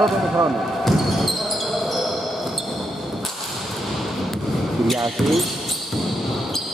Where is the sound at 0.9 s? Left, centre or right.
Centre.